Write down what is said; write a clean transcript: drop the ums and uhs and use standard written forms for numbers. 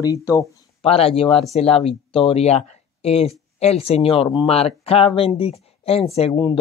Para llevarse la victoria es el señor Mark Cavendish. En segundo